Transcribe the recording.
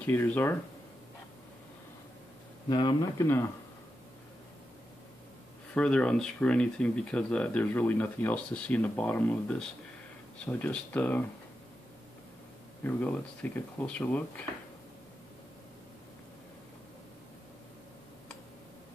Indicators are. Now I'm not gonna further unscrew anything because there's really nothing else to see in the bottom of this. So just here we go, let's take a closer look.